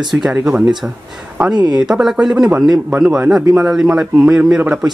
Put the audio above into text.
स्वीकारेको भन्ने छ। अनि तपाईँलाई कहिले पनि भन्नु भएन विमलाले मलाई मेरोबाट पैसा।